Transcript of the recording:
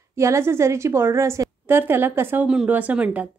याला जर जरीची बॉर्डर असेल तर त्याला कसाव मुंडू असं म्हणतात.